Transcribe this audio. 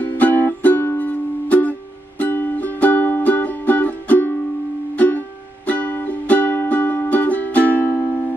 (no speech)